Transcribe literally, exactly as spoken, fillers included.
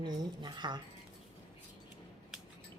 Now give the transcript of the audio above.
นี้นะคะ